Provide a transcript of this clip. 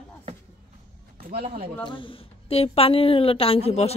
তো এই পানির হলো টাঙ্কি বসে।